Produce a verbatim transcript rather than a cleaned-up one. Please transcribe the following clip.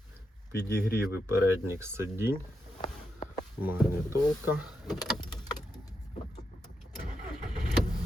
Підігріви передніх сидінь, магнітолка.